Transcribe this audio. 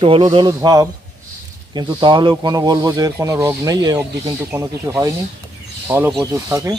একটু হলুদ হলুদ ভাব, কিন্তু তাহলেও কোনো বলবো যে এর কোনো রোগ নেই, এ অবধি কিন্তু কোনো কিছু হয়নি, ফলও প্রচুর থাকে।